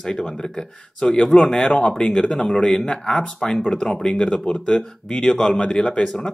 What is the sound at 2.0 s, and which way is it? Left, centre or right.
A man's voice, left.